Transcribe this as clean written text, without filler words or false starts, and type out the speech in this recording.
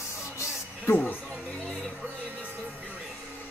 Score.